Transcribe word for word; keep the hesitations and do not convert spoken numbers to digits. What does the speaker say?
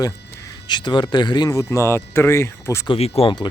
Четвертий Грінвуд на три пускові комплекси.